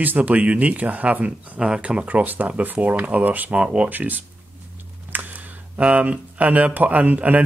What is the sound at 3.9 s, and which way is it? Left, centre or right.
Speech, right.